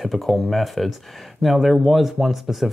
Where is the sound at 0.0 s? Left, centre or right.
Centre.